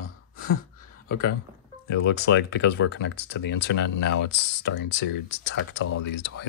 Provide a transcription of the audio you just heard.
Okay. It looks like because we're connected to the internet now, it's starting to detect all of these devices.